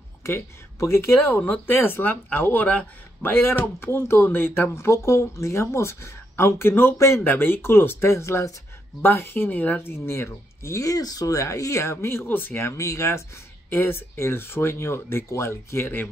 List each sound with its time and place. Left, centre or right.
0.2 s speech: left
1.4 s speech: left
9.0 s speech: left
12.6 s speech: left
13.7 s speech: left